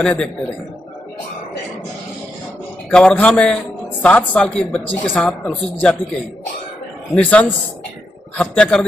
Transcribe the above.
बने देखते रहिए। कवर्धा में 7 साल की एक बच्ची के साथ अनुसूचित जाति के ही नृशंस हत्या कर।